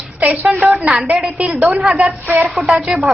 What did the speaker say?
Station road, Nanded येथील 2000 square फुटाचे.